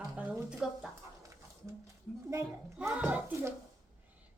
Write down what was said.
아빠 너무 뜨겁다. 내가 나도. 뜨거.